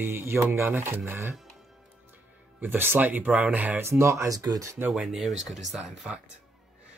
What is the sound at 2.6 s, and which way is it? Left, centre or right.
Speech, right.